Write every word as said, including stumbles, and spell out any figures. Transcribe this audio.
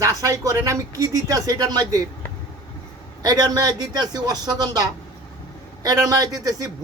যাচাই করেন আমি কি দিতেছি এটার মধ্যে। এটার মধ্যে দিতেছি অশ্বগন্ধা, এটার মধ্যে দিতেছি।